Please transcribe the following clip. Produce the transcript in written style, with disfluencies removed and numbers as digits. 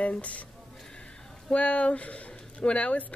And well, when I was